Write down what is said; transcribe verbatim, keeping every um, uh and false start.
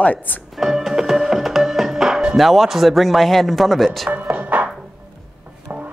Lights. Now watch as I bring my hand in front of it.